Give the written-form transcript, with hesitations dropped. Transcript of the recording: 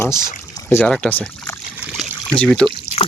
মাছ, এই যে আরেকটা আছে জীবিত।